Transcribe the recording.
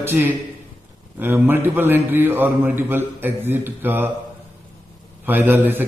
बच्चे multiple entry और multiple exit का फायदा ले सकते।